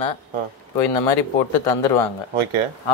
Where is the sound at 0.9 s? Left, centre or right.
Left.